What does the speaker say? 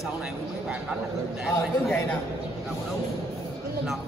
Sau này mấy bạn đánh là cứ để cứ vậy nè. Là đúng. Lật.